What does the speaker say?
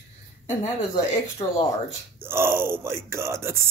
And that is an extra large. Oh my God, that's